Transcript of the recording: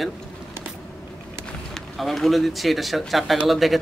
আবার বলে দিচ্ছি, এটা চারটা কালার।